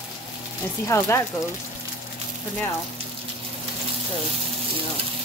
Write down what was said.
And see how that goes for now. So, you know.